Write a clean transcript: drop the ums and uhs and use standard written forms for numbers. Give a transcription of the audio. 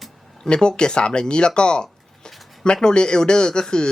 ในพวกเกรด3อะไรอย่างนี้แล้วก็ Magnolia Elder ก็คือ